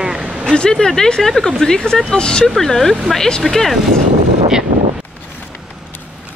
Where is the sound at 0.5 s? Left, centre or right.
Left.